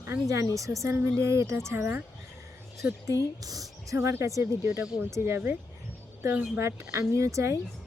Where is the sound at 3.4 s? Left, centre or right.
Right.